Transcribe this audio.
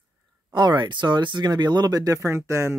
Alright, so this is going to be a little bit different than